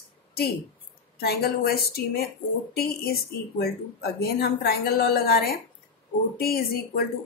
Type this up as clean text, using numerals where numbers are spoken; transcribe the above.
Triangle OST में OT is equal to, again हम triangle law लगा रहे हैं, OT is equal to